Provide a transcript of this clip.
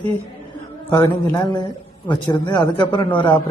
15 நாள் வச்சுருந்து அதுக்கப்புறம் இன்னொரு ஆப்ரேஷன்.